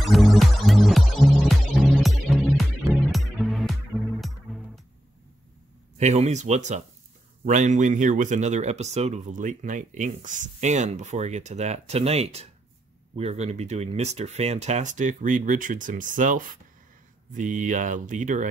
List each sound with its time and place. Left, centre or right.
0.0 s music: centre
5.9 s speech: right